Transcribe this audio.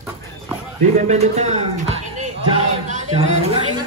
Rebound by Lutang. Jump. Jump.